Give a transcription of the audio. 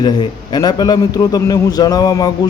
રહે. એના પહેલાં મિત્રો, તમને હું જણાવવા માગું.